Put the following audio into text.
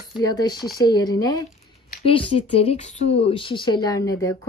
Ya da şişe yerine 5 litrelik su şişelerine de.